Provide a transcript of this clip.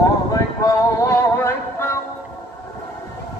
الله أكبر، الله أكبر.